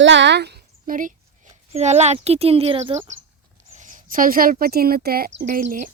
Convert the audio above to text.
ಎಲ್ಲ ನೋಡಿ, ಇದೆಲ್ಲ ಅಕ್ಕಿ ತಿಂದಿರೋದು. ಸ್ವಲ್ಪ ಸ್ವಲ್ಪ ತಿನ್ನುತ್ತೆ ಡೈಲಿ.